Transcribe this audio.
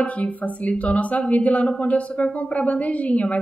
Que facilitou a nossa vida ir lá no Pão de Açúcar comprar bandejinha, mas